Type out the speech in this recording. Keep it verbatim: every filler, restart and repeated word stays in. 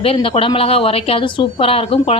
பேர் இந்த குடமிளகா உரைக்காது, சூப்பராக இருக்கும்.